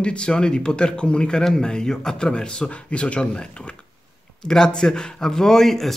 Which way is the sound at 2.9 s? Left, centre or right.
Left.